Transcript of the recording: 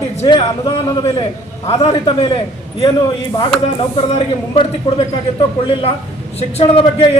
J ಅನುದಾನದ ಮೇಲೆ ಆಧಾರಿತ ಮೇಲೆ ಏನು ಈ ಭಾಗದ ನೌಕರದಾರರಿಗೆ ಮುಂಬಡ್ತಿ ಕೊಡಬೇಕಾಗಿತ್ತೋ ಕೊಡಲಿಲ್ಲ. ಶಿಕ್ಷಣದ ಬಗ್ಗೆ.